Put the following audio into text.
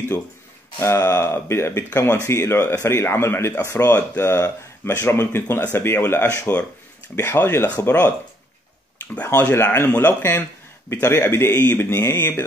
بتكون في فريق العمل من عدة أفراد، مشروع ممكن يكون أسابيع ولا أشهر، بحاجة لخبرات، بحاجة لعلم، ولو كان بطريقة بدائية بالنهاية.